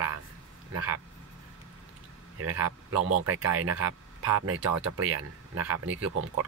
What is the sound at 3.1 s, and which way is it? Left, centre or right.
Speech, right.